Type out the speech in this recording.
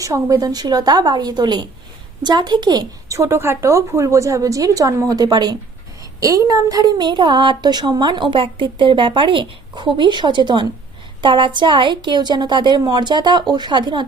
সংবেদনশীলতা বাড়িয়ে তোলে, যা থেকে ছোটোখাটো ভুল বোঝাবুঝির জন্ম হতে পারে। এই নামধারী মেয়েরা আত্মসম্মান ও ব্যক্তিত্বের ব্যাপারে খুবই সচেতন। তারা চায় কেউ যেন তাদের মর্যাদা ও স্বাধীনতা।